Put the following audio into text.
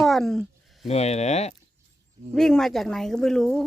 อน เหนื่อยแหล้ว วิ่งมาจากไหนก็ไม่รู้